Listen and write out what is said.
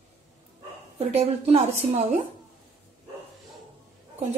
ஒரு table spoon அரிசி மாவு, கொஞ்சம்.